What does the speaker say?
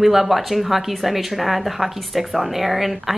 We love watching hockey, so I made sure to add the hockey sticks on there, and I